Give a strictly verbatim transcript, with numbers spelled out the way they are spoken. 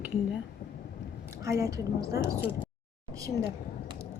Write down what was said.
Şekilde highlighter'ımızı da sürdük. Şimdi.